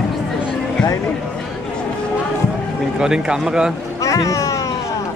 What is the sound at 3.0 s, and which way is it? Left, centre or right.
Speech, centre.